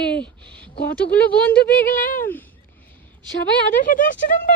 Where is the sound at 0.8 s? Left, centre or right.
Left.